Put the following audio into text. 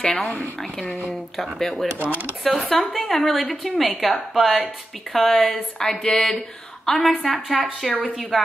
Channel, and I can talk about what it won't. So something unrelated to makeup, but because I did on my Snapchat share with you guys.